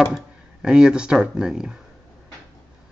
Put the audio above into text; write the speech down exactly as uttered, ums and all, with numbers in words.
And you get the start menu.